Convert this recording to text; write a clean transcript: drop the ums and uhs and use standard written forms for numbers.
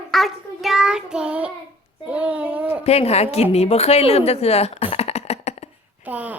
เพลงหากินนี่บ่เคยลืมจักเทื่อ